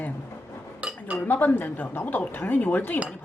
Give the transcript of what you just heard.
아니 얼마 받는데 나보다 당연히 월등히 많이.